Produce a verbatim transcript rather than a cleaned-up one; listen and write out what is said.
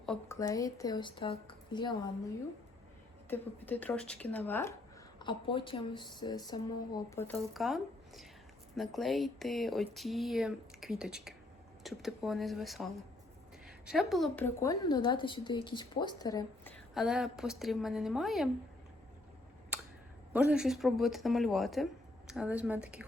Обклеїти ось так ліаною, типу піти трошечки наверх, а потім з самого потолка наклеїти оті квіточки, щоб, типу, вони звисали. Ще було б прикольно додати сюди якісь постери, але постерів в мене немає. Можна щось спробувати намалювати, але з мене такий.